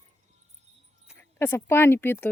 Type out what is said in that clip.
कसं पाणी पितो.